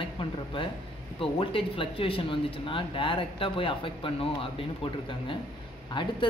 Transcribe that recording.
Connect பண்ணுறப்ப இப்போ voltage fluctuation வந்துச்சுன்னா டேரெக்டாக போய் அஃபெக்ட் பண்ணும் அப்படின்னு போட்டிருக்காங்க. அடுத்தது.